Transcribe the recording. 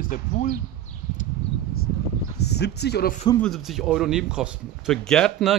Ist der Pool 70 oder 75 Euro Nebenkosten. Für Gärtner